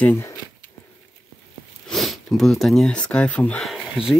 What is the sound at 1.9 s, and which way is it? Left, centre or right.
Speech, centre.